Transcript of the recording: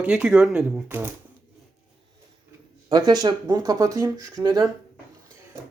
İyi ki görünmedi muhtemelen. Arkadaşlar bunu kapatayım. Çünkü neden?